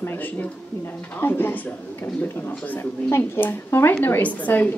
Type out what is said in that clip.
Information, you know, whether it's going good or not. So. Thank you. All right, no worries. So.